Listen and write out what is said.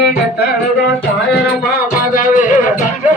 தாயரம்மா மாதாவே.